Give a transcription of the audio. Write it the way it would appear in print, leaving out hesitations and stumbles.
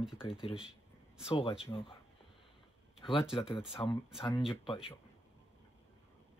見てくれてるし、層が違うから。ふわっちだって30%でしょ。